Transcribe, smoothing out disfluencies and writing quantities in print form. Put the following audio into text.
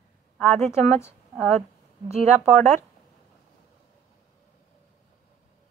आधे चम्मच जीरा पाउडर।